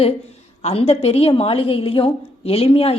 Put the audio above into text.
அந்த பெரிய மாளிகையிலையும் எளிமையா.